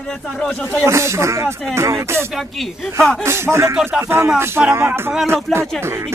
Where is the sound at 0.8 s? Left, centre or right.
Right.